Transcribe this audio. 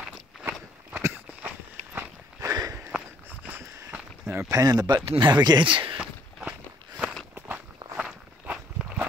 They're a pain in the butt to navigate.